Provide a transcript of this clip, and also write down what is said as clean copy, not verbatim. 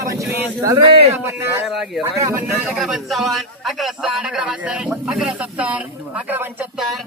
25, 11 50, 11 50, 11 55, 11 60, 11 62, 11 70, 11 75.